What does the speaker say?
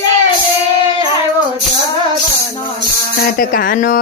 રે, આવ્યો જગતનો નાથ. કાનો.